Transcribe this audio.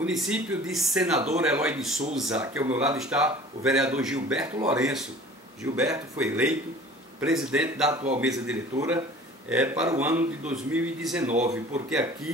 Município de Senador Eloy de Souza, aqui ao meu lado está o vereador Gilberto Lourenço. Gilberto foi eleito presidente da atual mesa diretora para o ano de 2019, porque aqui